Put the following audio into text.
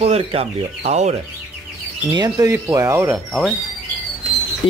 Del cambio, ahora. Ni antes ni después, ahora. A ver.